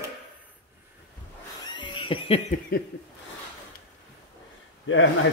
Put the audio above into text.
Yeah, nice.